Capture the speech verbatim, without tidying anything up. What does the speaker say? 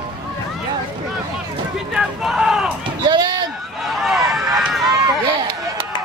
Get that ball! Get in! Yeah!